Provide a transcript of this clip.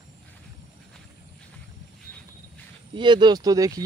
ये दोस्तों देखिए।